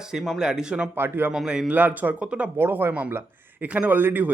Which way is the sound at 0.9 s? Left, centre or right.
Right.